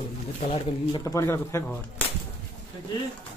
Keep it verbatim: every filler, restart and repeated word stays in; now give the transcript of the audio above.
पलाट के लैपटॉप निकाल के फेंक। और।